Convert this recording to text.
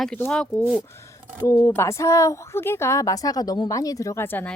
하기도 하고, 또 마사, 흙에가 마사가 너무 많이 들어가잖아요.